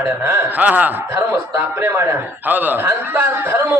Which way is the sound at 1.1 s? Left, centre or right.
Right.